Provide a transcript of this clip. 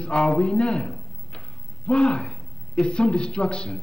Are we now? Why is some destruction